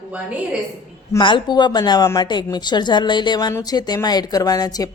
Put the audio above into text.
માલપુવાની recipe. Malpua બનાવવા માટે એક મિક્સર જાર લઈ લેવાનું છે. તેમાં એડ કરવાના છે.